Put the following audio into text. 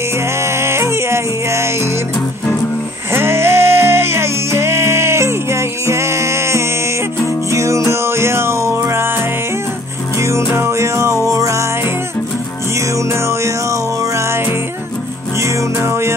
Yeah. Hey, yeah. You know you're right. You know you're right. You know you're right. You know you're.